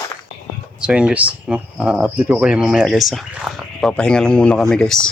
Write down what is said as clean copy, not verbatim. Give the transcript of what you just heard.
So yun guys, no? Update ko kayo mamaya guys ha. Papahinga lang muna kami guys.